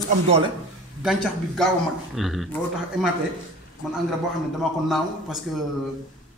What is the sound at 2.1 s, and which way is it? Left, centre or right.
Speech, centre.